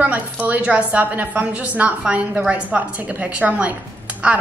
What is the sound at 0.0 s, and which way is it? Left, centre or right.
A woman's voice, centre.